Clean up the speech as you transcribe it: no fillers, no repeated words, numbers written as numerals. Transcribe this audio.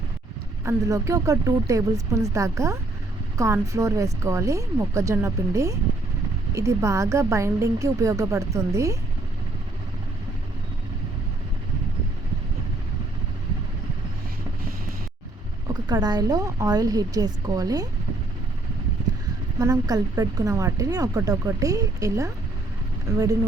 అందులోకి ఒక 2 table spoons దాకా కార్న్ఫ్లోర్ వేసుకోవాలి, మొక్కజొన్న పిండి. ఇది బాగా బైండింగ్కి ఉపయోగపడుతుంది. ఒక కడాయిలో ఆయిల్ హీట్ చేసుకోవాలి. మనం కలిపి పెట్టుకున్న వాటిని ఒకటొకటి ఇలా వేడి